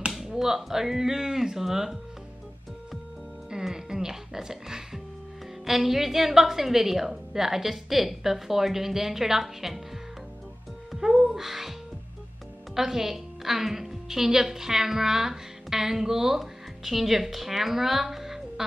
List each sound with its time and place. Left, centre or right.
0.3 s a woman's voice: centre
3.4 s a woman's voice: centre
11.0 s music: centre
12.7 s a woman's voice: centre